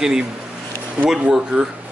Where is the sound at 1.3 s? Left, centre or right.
Centre.